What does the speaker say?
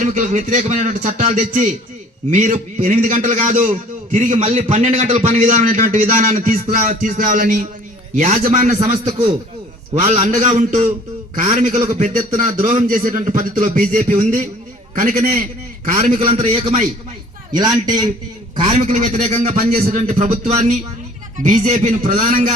కార్మికులకు వ్యతిరేకమైనటువంటి చట్టాలు తెచ్చి మీరు 8 గంటలు కాదు తిరిగి మళ్ళీ 12 గంటల పని విధానం అనేటువంటి విధానాన్ని తీసుకురావాలని యాజమాన్య సంస్థకు వాళ్ళు అండగా ఉంటూ కార్మికులకు పెద్ద ఎత్తున ద్రోహం చేసేటువంటి పద్ధతిలో బీజేపీ ఉంది. కనుకనే కార్మికులందరూ ఏకమై ఇలాంటి కార్మికులకు వ్యతిరేకంగా పనిచేసేటువంటి ప్రభుత్వాన్ని బీజేపీని ప్రధానంగా.